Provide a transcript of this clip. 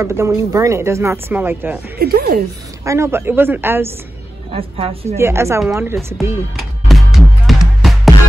But then when you burn it, it does not smell like that. It does. I know, but it wasn't as passionate. Yeah, as I wanted it to be.